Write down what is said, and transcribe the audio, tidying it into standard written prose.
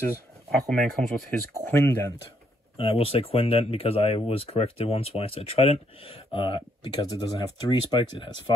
Aquaman comes with his Quindent. And I will say Quindent because I was corrected once when I said Trident, because it doesn't have 3 spikes, it has 5.